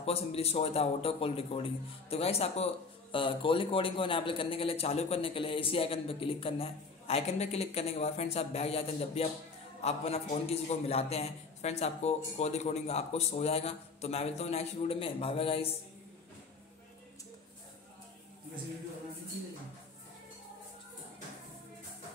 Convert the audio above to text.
आपको simply show होता है auto call recording. तो गाइस आपको कॉल रिकॉर्डिंग को इनेबल करने के लिए, चालू करने के लिए इसी आइकन पर क्लिक करना है। आइकन पर क्लिक करने के बाद फ्रेंड्स आप बैक जाते हैं। जब भी आप अपना फ़ोन किसी को मिलाते हैं फ्रेंड्स आपको कॉल रिकॉर्डिंग आपको शो हो जाएगा। तो मैं मिलता हूँ नेक्स्ट वीडियो में। Bye bye guys. वैसे वीडियो बनानी चाहिए।